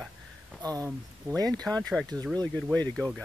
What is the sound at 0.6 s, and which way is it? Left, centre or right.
Speech, centre.